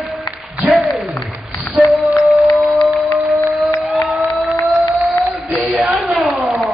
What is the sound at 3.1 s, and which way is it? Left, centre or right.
Crowd, left.